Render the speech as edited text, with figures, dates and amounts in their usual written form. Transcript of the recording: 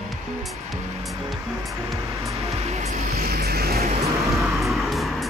(no speech)